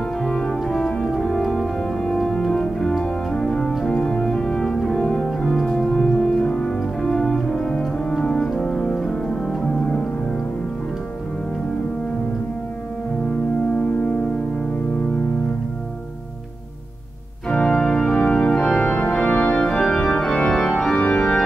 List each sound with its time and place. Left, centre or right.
0.2 s organ: centre
17.5 s organ: centre
18.5 s organ: centre
18.8 s organ: centre
21.0 s organ: left